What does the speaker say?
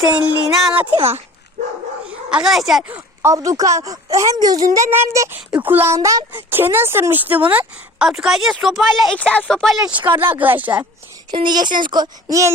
Tenliğini anlatayım mı? Arkadaşlar, Abdülkadir hem gözünden hem de kulağından kene ısırmıştı bunun. Abdülkadir sopayla, iki tane sopayla çıkardı arkadaşlar. Şimdi diyeceksiniz ki niye